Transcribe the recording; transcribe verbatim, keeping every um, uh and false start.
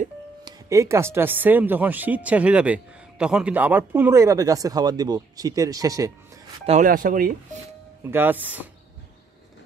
এই কাজটা সেম যখন শীত শেষ হয়ে যাবে তখন কিন্তু আবার পুনরায় এভাবে গাছে খাবার দেব শীতের শেষে। তাহলে আশা করি গাছ।